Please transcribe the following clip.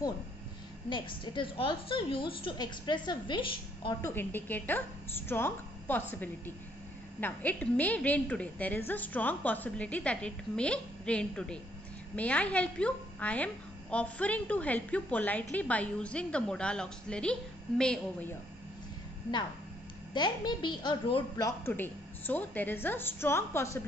Phone. Next, it is also used to express a wish or to indicate a strong possibility. Now, it may rain today. There is a strong possibility that it may rain today. May I help you? I am offering to help you politely by using the modal auxiliary may over here. Now, there may be a roadblock today. So, there is a strong possibility.